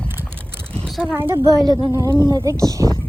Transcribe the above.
Bu sefer de böyle dönelim dedik.